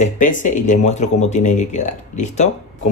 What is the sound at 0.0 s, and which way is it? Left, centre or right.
Speech, left.